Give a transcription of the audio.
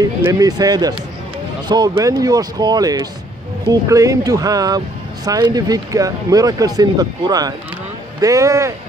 Let me say this. So when your scholars who claim to have scientific miracles in the Quran, they